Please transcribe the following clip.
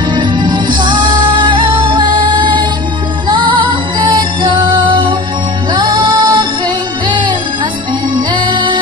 Far away, long ago, loving them as an.